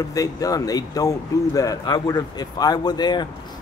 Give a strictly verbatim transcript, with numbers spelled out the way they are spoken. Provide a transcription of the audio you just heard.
Have they done? They don't do that. I would have, if I were there,